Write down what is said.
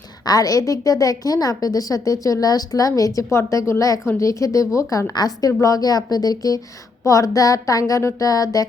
আর এদিক দিয়ে দেখেন আপনাদের সাথে চলে আসলাম। এই যে পর্দাগুলো এখন রেখে দেব, কারণ আজকের ব্লগে আপনাদেরকে পর্দা টাঙ্গানোটা।